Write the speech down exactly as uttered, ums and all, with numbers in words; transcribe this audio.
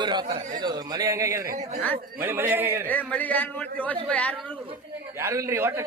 ಇದು ಮಳೆ ಹೆಂಗಾಗ್ಯದ್ರಿ? ಮಳೆ ಮಳೆ ಹೆಂಗಾಗ್ಯದ್ರಿ? ಮಳಿ ಯಾರು ನೋಡ್ತೀವಿ? ಶಿವ, ಯಾರು? ಯಾರು ಇಲ್ರಿ ಒಟ್ಟ.